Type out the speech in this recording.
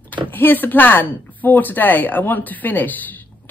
Here's the plan for today. I want to finish.